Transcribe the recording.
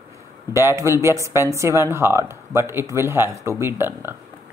That will be expensive and hard, but it will have to be done.